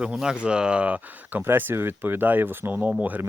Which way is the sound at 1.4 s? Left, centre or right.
Right.